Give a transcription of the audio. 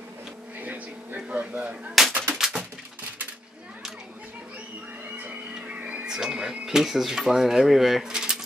Somewhere. Pieces are flying everywhere.